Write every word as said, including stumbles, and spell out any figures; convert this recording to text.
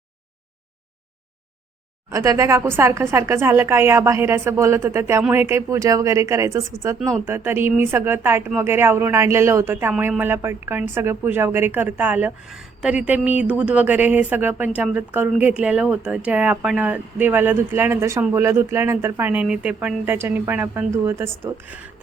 तर त्या काकू सारखं सारखं झालं का या बाहेर असं बोलत होतं, त्यामुळे काही पूजा वगैरे करायचं सुचत नव्हतं. तरी मी सगळं ताट वगैरे आवरून आणलेलं होतं, त्यामुळे मला पटकन सगळं पूजा वगैरे करता आलं. तर इथे मी दूध वगैरे हे सगळं पंचामृत करून घेतलेलं होतं, जे आपण देवाला धुतल्यानंतर, शंभूला धुतल्यानंतर पाण्याने ते पण त्याच्याने पण आपण धुवत असतो.